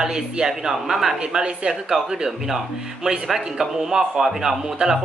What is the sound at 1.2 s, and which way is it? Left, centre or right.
Speech, right.